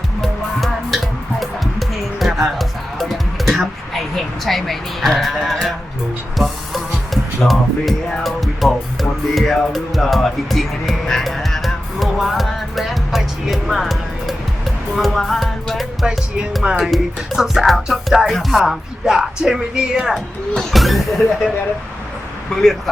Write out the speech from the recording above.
เมื่อวานเหมือนไปสำเพ็งสาวๆยังเห็นไอเฮงใช่ไหมเนี่ย ถูกต้อง หล่อเปรี้ยวมีผมคนเดียวรูปหล่อจริงๆนะเนี่ย เมื่อวานแว้นไปเชียงใหม่ เมื่อวานแว้นไปเชียงใหม่สาวๆชอบใจถามพี่ดาใช่ไหมเนี่ย มึงเรียนภาษา